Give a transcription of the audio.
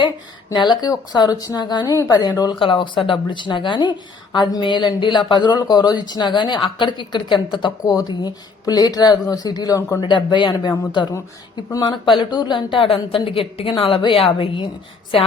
నెలకి ఒకసారి వచ్చినా కానీ 15 రోజులకి అలా ఒకసారి డబ్బులు ఇచ్చినా కానీ అది మేలండి. ఇలా 10 రోజులకు ఒక రోజు ఇచ్చినా కానీ అక్కడికి ఇక్కడికి ఎంత తక్కువ అవుతుంది. ఇప్పుడు లీటర్ సిటీలో అనుకోండి 70-80 అమ్ముతారు. ఇప్పుడు మనకు పల్లెటూర్లు అంటే ఆడంతండి గట్టిగా 40-50.